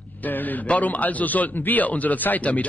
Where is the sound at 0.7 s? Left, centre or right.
Left.